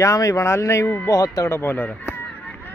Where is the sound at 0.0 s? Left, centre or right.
Left.